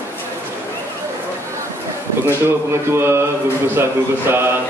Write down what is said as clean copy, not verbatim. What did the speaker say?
Pengetua-pengetua, guru besar-guru besar.